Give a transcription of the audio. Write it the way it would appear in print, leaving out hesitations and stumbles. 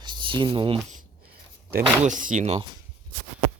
Сіном. Де було сіно?